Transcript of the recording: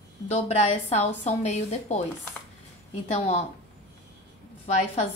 Dobrar essa alça ao meio depois. Então, ó, vai fazer.